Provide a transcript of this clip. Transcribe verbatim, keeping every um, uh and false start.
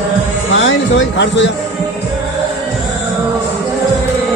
Fine সবাই ঘাড় সোজা।